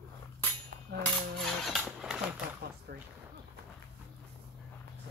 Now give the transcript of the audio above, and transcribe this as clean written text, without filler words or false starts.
25 past 3.